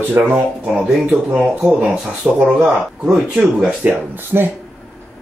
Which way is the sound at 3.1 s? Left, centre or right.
Centre.